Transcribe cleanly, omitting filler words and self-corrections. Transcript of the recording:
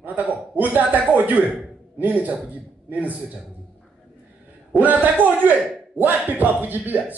Utatakiwa ujue nini cha kujibu, nini sio cha kujibu. Unatakiwa ujue wapi pa kujibia.